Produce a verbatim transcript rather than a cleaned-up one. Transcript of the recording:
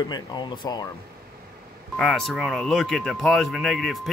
On the farm. All right, so we're gonna look at the positive and negative.